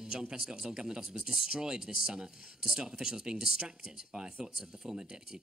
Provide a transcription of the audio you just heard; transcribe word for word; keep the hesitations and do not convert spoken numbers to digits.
John Prescott's old government office was destroyed this summer to stop officials being distracted by thoughts of the former deputy.